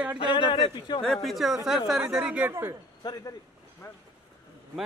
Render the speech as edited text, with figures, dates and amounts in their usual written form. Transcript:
हट जाओ उधर से। पीछे सर, सर इधर ही गेट पे। सर इधर ही।